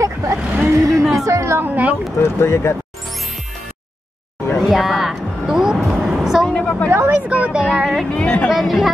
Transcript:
Nahilo na. Sir Long Neck. To you got. Yeah. Two. So, we always go there when we have